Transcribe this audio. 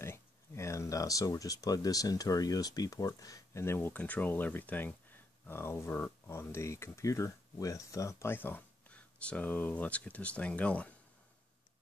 And so we'll just plug this into our USB port, and then we'll control everything over on the computer with Python. So let's get this thing going.